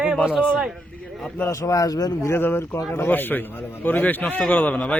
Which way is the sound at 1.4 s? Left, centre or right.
Left.